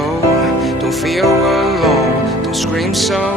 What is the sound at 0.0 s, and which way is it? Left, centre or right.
Music, centre.